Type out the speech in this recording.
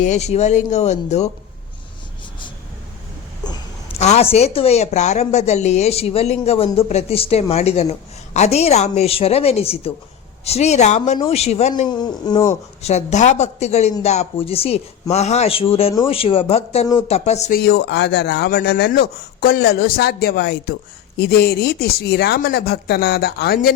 ಶಿವಲಿಂಗವೊಂದು ಆ ಸೇತುವೆಯ ಪ್ರಾರಂಭದಲ್ಲಿಯೇ ಶಿವಲಿಂಗವೊಂದು ಪ್ರತಿಷ್ಠೆ ಮಾಡಿದನು. ಅದೇ ರಾಮೇಶ್ವರವೆನಿಸಿತು. ಶ್ರೀರಾಮನು ಶಿವನನ್ನು ಶ್ರದ್ಧಾಭಕ್ತಿಗಳಿಂದ ಪೂಜಿಸಿ ಮಹಾಶೂರನೂ ಶಿವಭಕ್ತನೂ ತಪಸ್ವಿಯೂ ಆದ ರಾವಣನನ್ನು ಕೊಲ್ಲಲು ಸಾಧ್ಯವಾಯಿತು. ಇದೇ ರೀತಿ ಶ್ರೀರಾಮನ ಭಕ್ತನಾದ ಆಂಜನೇಯ.